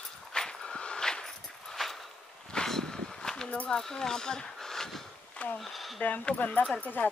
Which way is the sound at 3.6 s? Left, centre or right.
Centre.